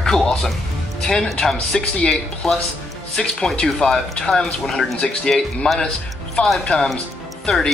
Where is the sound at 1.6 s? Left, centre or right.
Centre.